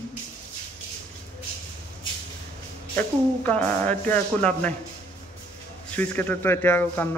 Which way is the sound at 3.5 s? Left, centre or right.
Centre.